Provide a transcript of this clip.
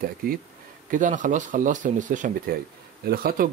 تأكيد. كده أنا خلاص خلصت ال installation بتاعي. الخطوة.